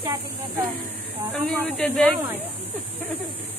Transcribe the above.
Ami udah deh.